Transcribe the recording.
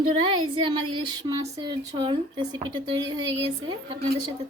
বন্ধুরা, এই যে আমার ইলিশ মাছের ঝোল রেসিপিটা তৈরি হয়ে গেছে। আপনাদের সাথে।